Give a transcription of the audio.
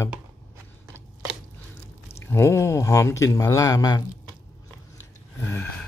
โอ้หอมกลิ่นหม่าล่ามาก